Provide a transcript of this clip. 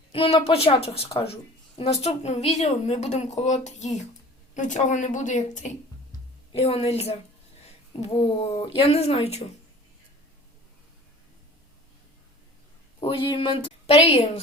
Ну, на початок скажу. В наступному відео ми будемо колоти їх. Ну, цього не буде, як цей. Його нельзя. Бо я не знаю чого. Ой, перевіримо.